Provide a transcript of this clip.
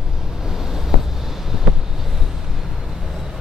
(no speech)